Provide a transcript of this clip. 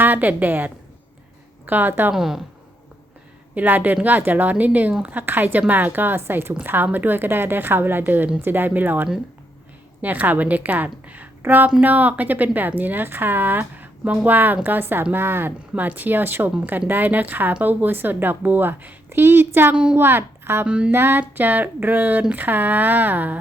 แดดๆก็ต้อง เวลาเดินก็อาจจะร้อนนิดนึง ถ้าใครจะมาก็ใส่ถุงเท้ามาด้วยก็ได้นะคะเวลาเดินจะได้ไม่ร้อน เนี่ยค่ะบรรยากาศรอบนอกก็จะเป็นแบบนี้นะคะว่างๆก็สามารถมาเที่ยวชมกันได้นะคะ พระอุโบสถดอกบัวที่จังหวัดอำนาจเจริญค่ะ